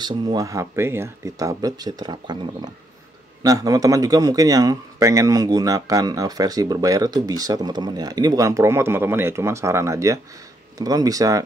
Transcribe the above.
Semua HP ya, di tablet bisa diterapkan teman-teman. Nah, teman-teman juga mungkin yang pengen menggunakan versi berbayar itu bisa teman-teman ya. Ini bukan promo teman-teman ya, cuman saran aja. Teman-teman bisa